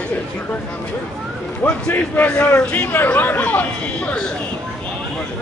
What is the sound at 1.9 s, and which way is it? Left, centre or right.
Speech, left.